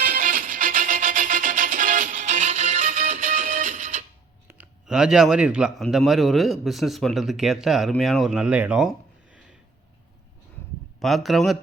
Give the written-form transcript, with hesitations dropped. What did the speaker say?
ராஜா மாதிரி இருக்கலாம். அந்த மாதிரி ஒரு பிஸ்னஸ் பண்ணுறதுக்கு ஏற்ற அருமையான ஒரு நல்ல இடம். பார்க்குறவங்க.